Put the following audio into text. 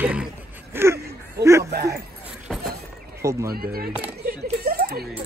Hold my bag. Hold my bag. Shit's serious.